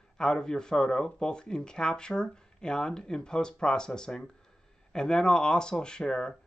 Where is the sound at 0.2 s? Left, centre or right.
Centre.